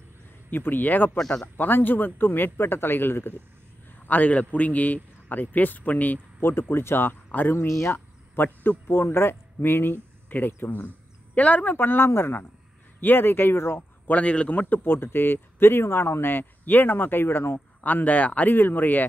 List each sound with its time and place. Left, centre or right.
0.5 s a man's voice: left
1.1 s speech: centre
1.6 s speech: left
4.0 s a man's voice: left
6.4 s speech: left
7.2 s speech: left
7.5 s speech: left
8.6 s speech: left
11.3 s a man's voice: left
11.7 s speech: left
14.0 s a man's voice: left
14.8 s speech: left
17.8 s a man's voice: left
18.5 s a man's voice: left